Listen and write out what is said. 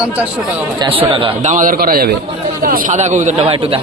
400 টাকা। 400 টাকা দামাদার করা যাবে। সাদা কবুতরটা ভাই একটু দেখা।